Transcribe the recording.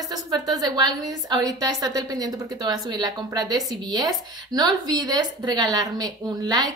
Estas ofertas de Walgreens, ahorita estate al pendiente porque te voy a subir la compra de CVS. No olvides regalarme un like.